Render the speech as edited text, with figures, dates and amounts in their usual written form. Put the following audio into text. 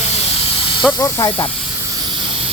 รถใครตัด